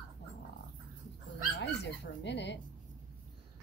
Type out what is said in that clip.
Aw, closing her eyes there for a minute.